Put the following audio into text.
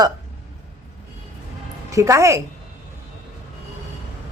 ठीक आहे.